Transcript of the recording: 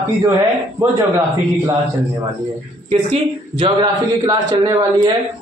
जो है वो ज्योग्राफी की क्लास चलने वाली है। किसकी? ज्योग्राफी की क्लास चलने वाली है।